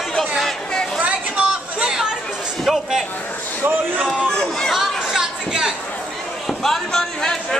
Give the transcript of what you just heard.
Go, Pat. Drag him off of there. Go, Pat. Go, you go. Body shots again. Body, body, head.